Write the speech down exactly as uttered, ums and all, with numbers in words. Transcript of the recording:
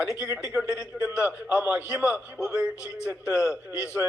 തനിക്ക് കിട്ടിക്കൊണ്ടിരിക്കുന്ന ആ മഹിമ ഉപേക്ഷിച്ചിട്ട് ഈശോ.